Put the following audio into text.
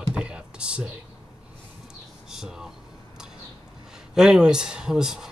What they have to say. So, anyways, it was.